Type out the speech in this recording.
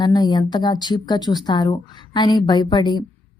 నన్ను ఎంతగా చీప్గా చూస్తారు అని భయపడి.